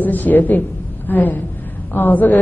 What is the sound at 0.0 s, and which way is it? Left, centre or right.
A woman's voice, left.